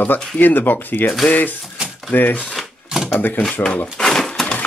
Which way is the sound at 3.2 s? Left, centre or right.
Left.